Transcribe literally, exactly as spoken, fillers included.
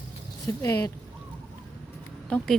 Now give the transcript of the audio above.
สิบเอ็ด ต้องกิน